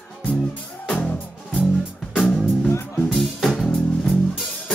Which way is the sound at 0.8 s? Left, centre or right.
Centre.